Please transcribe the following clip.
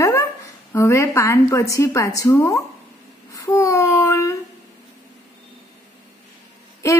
બરાબર? હવે પાન પછી પાછું ફૂલ. એ.